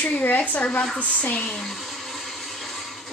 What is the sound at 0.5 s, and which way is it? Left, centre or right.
Speech, left.